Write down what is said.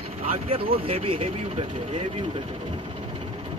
আজকে রোদ heavy heavy উঠেছে, হেভি উঠেছে।